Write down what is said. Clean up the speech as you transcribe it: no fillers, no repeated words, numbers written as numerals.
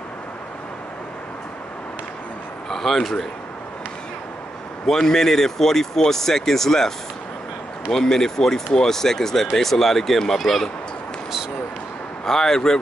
100. 1 minute and 44 seconds left. 1 minute 44 seconds left. Thanks a lot again, my brother. Yes, sir. All right, Rip.